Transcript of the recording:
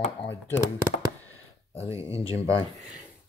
I do the engine bay.